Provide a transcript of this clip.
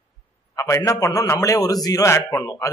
அப்ப என்ன பண்ணோம், நம்மளே ஒரு 0 ஆட் பண்ணோம்.